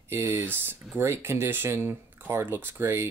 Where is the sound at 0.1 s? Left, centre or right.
Right.